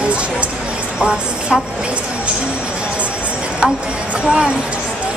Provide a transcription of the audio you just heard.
Or cat. I could cry.